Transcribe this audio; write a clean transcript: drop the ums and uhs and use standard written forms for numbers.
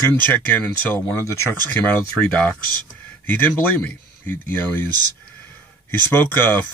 Couldn't check in until one of the trucks came out of the three docks. He didn't believe me. He spoke.